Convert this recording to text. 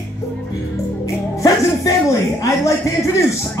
Friends and family, I'd like to introduce